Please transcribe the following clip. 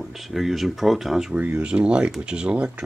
They're using protons, we're using light, which is electrons.